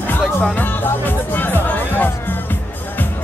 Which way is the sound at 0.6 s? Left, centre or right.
Left.